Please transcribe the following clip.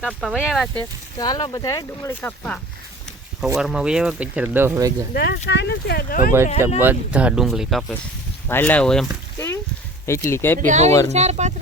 કાપવા વયા છે, તો હાલો બધા ડુંગળી કાપવા. સવારમાં વહી આવ્યા કે અત્યારે 10 વાગ્યા? 10 કાંઈ નથી. તો ભાઈ, અત્યારે બધા ડુંગળી કાપે છે. હાલ્યા હોય એમ એટલી કાપી સવારની. ચાર પાંચ.